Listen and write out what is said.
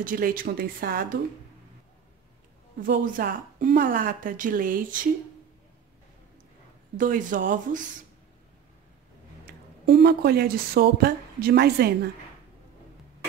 De leite condensado. Vou usar uma lata de leite, 2 ovos, uma colher de sopa de maizena.